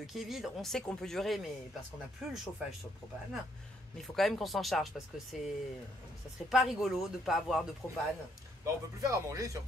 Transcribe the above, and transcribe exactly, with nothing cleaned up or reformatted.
Qui est vide. On sait qu'on peut durer, mais parce qu'on n'a plus le chauffage sur le propane. Mais il faut quand même qu'on s'en charge parce que c'est, ça serait pas rigolo de pas avoir de propane. Bah, on peut plus faire à manger surtout.